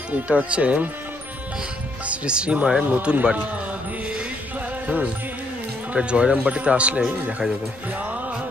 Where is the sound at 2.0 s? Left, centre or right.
Centre.